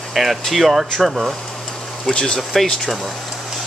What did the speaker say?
And a TR trimmer, which is a face trimmer.